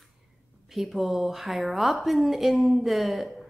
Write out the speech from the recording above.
People higher up in the